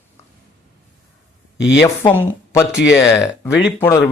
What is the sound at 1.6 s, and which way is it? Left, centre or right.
Speech, left.